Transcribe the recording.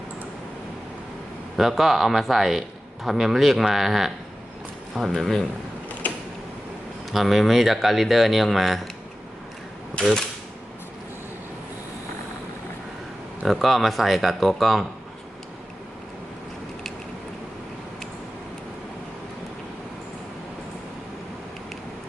แล้วก็เอามาใส่ถอด memory ออกมานะฮะ ถอด memory จาก card reader นี้ออกมา ปึ๊บ แล้วก็มาใส่กับตัวกล้อง